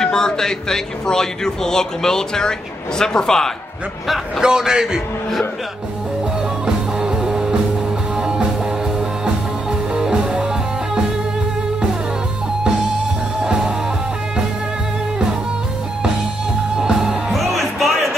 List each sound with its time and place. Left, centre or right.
0.0 s a man's voice: centre
4.4 s a man's voice: centre
6.6 s music: centre
13.4 s music: centre
16.7 s music: centre